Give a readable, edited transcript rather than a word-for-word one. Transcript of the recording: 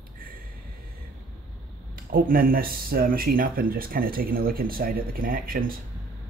Opening this machine up and just kind of taking a look inside at the connections.